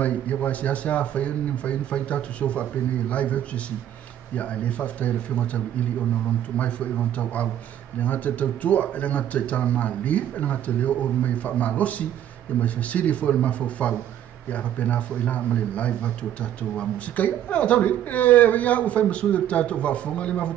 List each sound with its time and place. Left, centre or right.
0.0 s a man's voice: centre
4.4 s a man's voice: centre